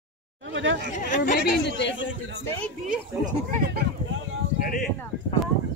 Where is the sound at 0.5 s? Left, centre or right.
Right.